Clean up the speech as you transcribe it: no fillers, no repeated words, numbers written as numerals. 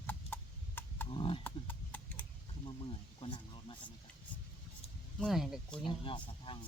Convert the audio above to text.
โอ้ย คือมาเมื่อย กูนั่งรถมาทำไมกัน เมื่อยเลยกูยัง ยอกมาทาง